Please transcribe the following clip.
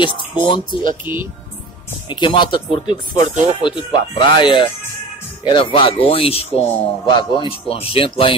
Este ponte aqui, em que a malta curtiu que se fartou, foi tudo para a praia, era vagões com gente lá em